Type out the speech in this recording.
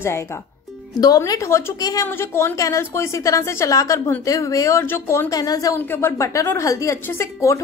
जाएगा। 2 मिनट हो चुके हैं मुझे कॉर्न कैनल्स को इसी तरह से चलाकर भुनते हुए, और जो कॉर्न कैनल्स है उनके ऊपर बटर और हल्दी अच्छे से कोट।